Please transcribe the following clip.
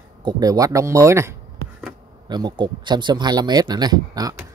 Cục DeWalt đóng mới này. Rồi một cục Samsung 25S nữa này. Đó.